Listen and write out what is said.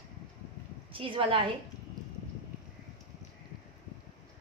चीजवाला आहे.